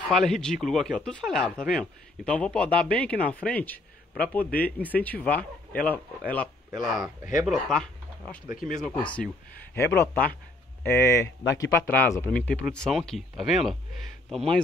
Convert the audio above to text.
Falha ridículo, igual aqui, ó, tudo falhado, tá vendo? Então eu vou podar bem aqui na frente para poder incentivar ela rebrotar. Eu acho que daqui mesmo eu consigo rebrotar daqui para trás, ó, para mim ter produção aqui, tá vendo? Então mais